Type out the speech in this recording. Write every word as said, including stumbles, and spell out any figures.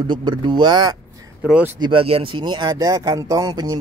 Duduk berdua. Terus di bagian sini ada kantong penyimpanan.